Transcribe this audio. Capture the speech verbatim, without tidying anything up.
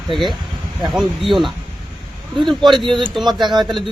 থেকে এখন দিও না, দুই দিন পরে দিও, যদি তোমার জায়গা হয় তাহলে।